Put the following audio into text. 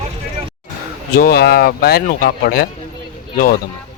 જો આ બહારનું કાપડ છે, જુઓ તમે.